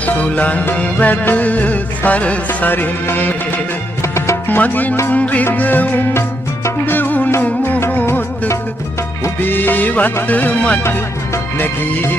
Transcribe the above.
සුලන් වැද සරසරින් මගින් රිදවුම් දෙවුණු මොහොතක ඔබේ වත මට නැගී.